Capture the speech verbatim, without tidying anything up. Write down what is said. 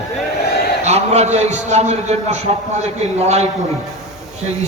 আমরা যে ইসলামের জন্য স্বপ্ন দেখে লড়াই করি, সেই।